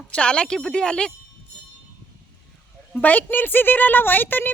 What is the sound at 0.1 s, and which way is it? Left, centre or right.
Speech, centre.